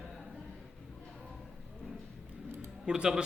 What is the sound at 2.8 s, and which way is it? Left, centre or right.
Speech, centre.